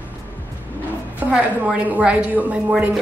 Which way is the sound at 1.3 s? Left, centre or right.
Centre.